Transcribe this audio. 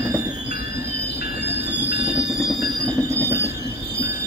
(no speech)